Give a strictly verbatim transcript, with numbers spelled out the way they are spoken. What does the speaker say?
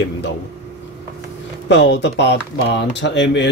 唔到。不過我得八萬七 M A。